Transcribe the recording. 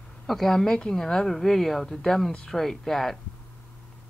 Okay, I'm making another video to demonstrate that.